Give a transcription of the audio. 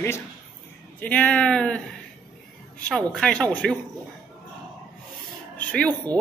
没啥。今天上午看一上午《水浒》，《水浒》。